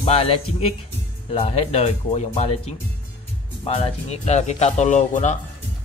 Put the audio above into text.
309X là hết đời của dòng 309. 309X đây là cái catalog của nó.